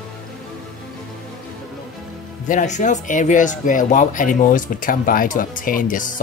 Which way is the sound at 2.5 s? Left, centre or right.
Left.